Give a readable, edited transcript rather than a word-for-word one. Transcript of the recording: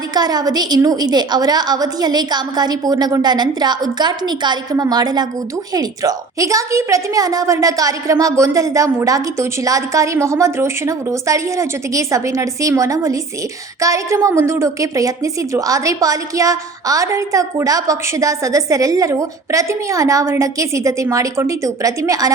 ಅಧಿಕಾರಾವಧಿ ಇನ್ನೂ ಇದೆ. ಅವರ ಅವಧಿಯಲ್ಲೇ ಕಾಮಗಾರಿ ಪೂರ್ಣಗೊಂಡ ನಂತರ ಉದ್ಘಾಟನೆ ಕಾರ್ಯಕ್ರಮ ಮಾಡಲಾಗುವುದು ಹೇಳಿದ್ರು. ಹೀಗಾಗಿ ಪ್ರತಿಮೆ ಅನಾವರಣ ಕಾರ್ಯಕ್ರಮ ಗೊಂದಲದ ಮೂಡಾಗಿದ್ದು, ಜಿಲ್ಲಾಧಿಕಾರಿ ಮೊಹಮ್ಮದ್ ರೋಷನ್ ಅವರು ಸ್ಥಳೀಯರ ಜೊತೆಗೆ ಸಭೆ ನಡೆಸಿ ಮನವೊಲಿಸಿ ಕಾರ್ಯಕ್ರಮ ಮುಂದೂಡೋಕೆ ಪ್ರಯತ್ನಿಸಿದ್ರು. ಆದರೆ ಪಾಲಿಕೆಯ ಆಡಳಿತ ಕೂಡ ಪಕ್ಷದ ಸದಸ್ಯರೆಲ್ಲರೂ ಪ್ರತಿಮೆಯ ಅನಾವರಣಕ್ಕೆ ಸಿದ್ಧತೆ ಮಾಡಿಕೊಂಡಿದ್ದು, ಪ್ರತಿಮೆ.